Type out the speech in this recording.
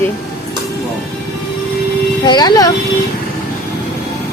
হয়ে গেল।